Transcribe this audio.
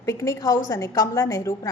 Picnic house અને કમલા નહેરુ.